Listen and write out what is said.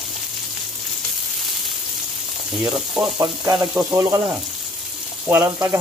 Hirap po pagka nagsosolo ka lang. Walang taga.